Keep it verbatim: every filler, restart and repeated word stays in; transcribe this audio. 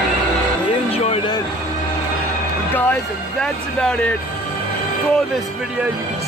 He enjoyed it. But guys, that's about it for this video. You can